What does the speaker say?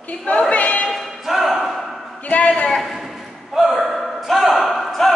Keep moving. Tunnel. Get out of there. Over. Tunnel. Tunnel.